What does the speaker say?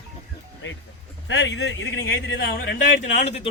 Right sir. Sir, இதுக்கு நீங்கள் கைத்தறி தான் ஆகணும். 2400.